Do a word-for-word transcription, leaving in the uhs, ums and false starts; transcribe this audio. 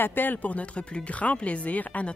Appel pour notre plus grand plaisir à notre